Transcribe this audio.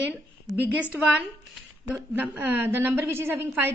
Biggest one, the number which is having 5